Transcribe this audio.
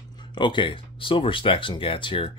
Okay, Silver Stacks and Gats here.